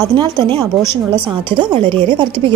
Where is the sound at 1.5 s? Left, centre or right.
Centre.